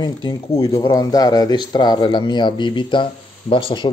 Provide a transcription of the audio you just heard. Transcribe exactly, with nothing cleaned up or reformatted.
Momento in cui dovrò andare ad estrarre la mia bibita, basta soltanto